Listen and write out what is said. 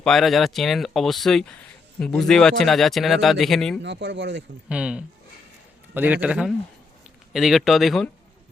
পায়রা যারা চেনেন অবশ্যই বুঝতেই পারছেন, আর যারা চেনেন না তারা দেখে নিন। নপর বড় দেখুন। ওদিকেরটা দেখুন, এদিকেরটাও দেখুন।